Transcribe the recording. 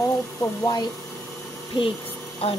All the white peaks are